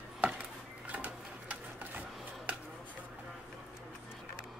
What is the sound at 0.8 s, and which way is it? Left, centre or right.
Sewing machine, right.